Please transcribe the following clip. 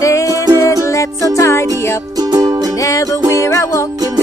In it, let's all tidy up. Whenever we're out walking.